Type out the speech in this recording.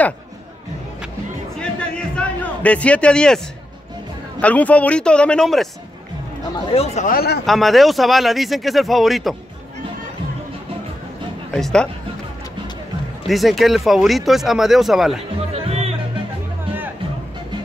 7 a 10 años. De 7 a 10. ¿Algún favorito? Dame nombres. Amadeo Zavala. Amadeo Zavala, dicen que es el favorito. Ahí está. Dicen que el favorito es Amadeo Zavala.